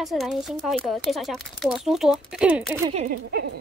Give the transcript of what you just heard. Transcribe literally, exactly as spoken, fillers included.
下次来新包一个，介绍一下我书桌。